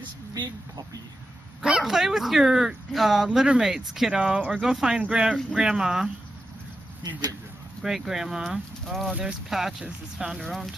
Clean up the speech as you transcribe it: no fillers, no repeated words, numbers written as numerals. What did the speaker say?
This big puppy. Go play with your litter mates, kiddo, or go find grandma. Great grandma. Great grandma. Oh, there's Patches has found her own.